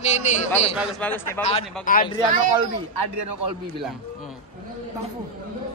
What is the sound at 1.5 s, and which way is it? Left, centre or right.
Speech, centre.